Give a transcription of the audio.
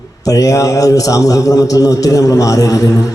പഴയ ഒരു സാമൂഹ്യ ക്രമത്തിൽ നിന്ന് ഒത്തിരി നമ്മൾ മാറിയിരിക്കുന്നു.